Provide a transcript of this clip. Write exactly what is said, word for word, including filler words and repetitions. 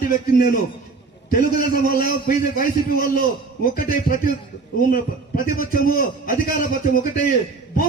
వ్యక్తిని నేను. తెలుగుదేశం వల్ల బీజేపీ, వైసీపీ వాళ్ళు ఒకటే, ప్రతి ప్రతిపక్షము అధికార పక్షం ఒకటే.